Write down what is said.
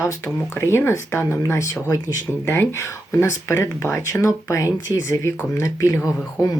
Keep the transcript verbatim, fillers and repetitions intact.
Законодавством України станом на сьогоднішній день у нас передбачено пенсії за віком на пільгових умовах.